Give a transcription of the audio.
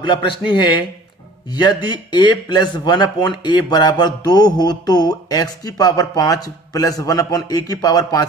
अगला प्रश्न है, यदि a plus 1 upon a बराबर 2 हो तो x की power 5 plus 1 upon a की पावर 5।